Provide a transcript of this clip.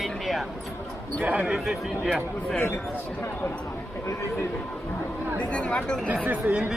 India. Yeah, this is India. This is India.